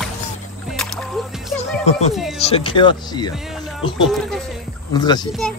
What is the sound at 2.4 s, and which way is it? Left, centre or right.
Speech, centre.